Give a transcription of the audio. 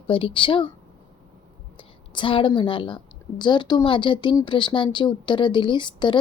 परीक्षा? झाड म्हणालं, जर तू माझ्या तीन प्रश्नांची उत्तरं दिलीस तरच.